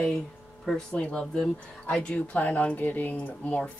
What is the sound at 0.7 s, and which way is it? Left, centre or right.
Speech, centre.